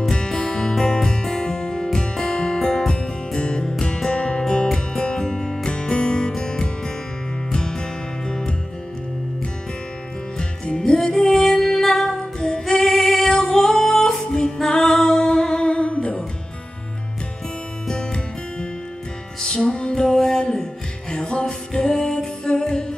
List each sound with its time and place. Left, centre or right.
0.1 s music: centre
11.1 s music: centre
12.4 s female singing: centre
12.7 s music: centre; by 16.3 s left
17.8 s music: left
20.1 s music: centre
21.1 s music: left
21.9 s music: centre
22.4 s music: centre